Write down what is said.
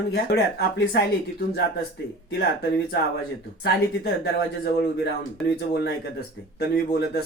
घ्या. तेवढ्यात आपली सायली तिथून जात असते. तिला तन्वीचा आवाज येतो. सायली तिथं दरवाजाजवळ उभी राहून तन्वीचं बोलणं ऐकत असते. तन्वी बोलत.